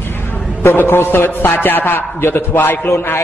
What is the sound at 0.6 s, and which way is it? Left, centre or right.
A man's voice, left.